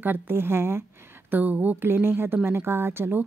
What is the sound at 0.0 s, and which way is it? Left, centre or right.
Speech, right.